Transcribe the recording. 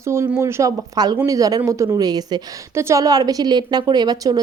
চুলমুল সব ফাল্গুনি জ্বরের মতন উড়ে গেছে। তো চলো আর বেশি লেট না করে এবার চলে।